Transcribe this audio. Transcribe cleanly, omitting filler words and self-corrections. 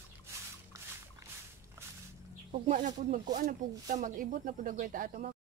Ugma na pud magkuan na pud ta, mag-ibot na pud agoy ta ato ma.